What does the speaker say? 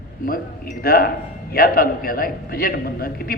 मग एकदा या तालुक्याला बजेटमधनं किती?